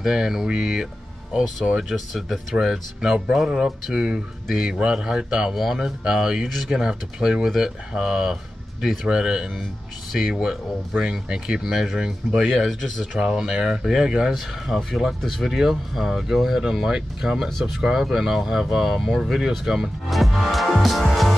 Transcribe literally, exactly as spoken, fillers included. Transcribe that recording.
Then we also adjusted the threads. Now brought it up to the right height that I wanted. Uh, you're just gonna have to play with it, uh, dethread it and see what will bring and keep measuring. But yeah, it's just a trial and error. But yeah guys, uh, if you like this video, uh, go ahead and like, comment, subscribe, and I'll have uh, more videos coming.